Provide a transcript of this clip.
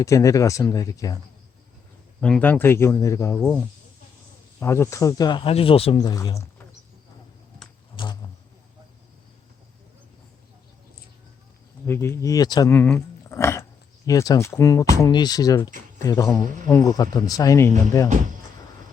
이렇게 내려갔습니다. 이렇게 명당터의 기운이 내려가고 아주 터가 아주 좋습니다. 이게. 여기 이해찬 국무총리 시절 때도 한번 온 것 같은 사인이 있는데요.